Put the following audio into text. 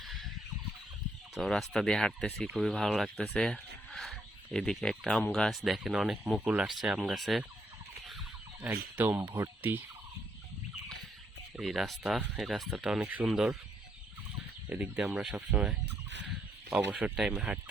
তো রাস্তা দিয়ে হাঁটতেছি, খুবই ভালো লাগতেছে। এদিকে একটা আম গাছ দেখেন, অনেক মুকুল আসছে আম গাছে, একদম ভর্তি। এই রাস্তাটা অনেক সুন্দর। এদিক দিয়ে আমরা সবসময় অবসর টাইমে হাঁটতে।